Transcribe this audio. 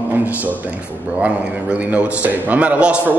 I'm just so thankful, bro. I don't even really know what to say, bro. I'm at a loss for